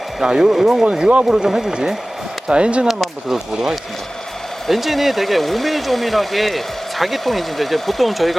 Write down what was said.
야, 요런 거는 유압으로 좀 해주지. 자, 엔진을 한번 들어보도록 하겠습니다. 엔진이 되게 오밀조밀하게 4기통 엔진이죠. 이제 보통 저희가